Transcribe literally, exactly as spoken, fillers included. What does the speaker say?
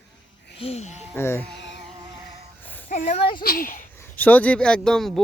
হ্যাঁ। সজীব একদম।